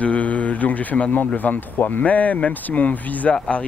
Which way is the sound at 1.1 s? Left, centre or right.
Left.